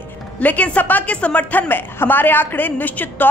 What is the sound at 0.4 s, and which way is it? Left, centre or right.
A woman's voice, left.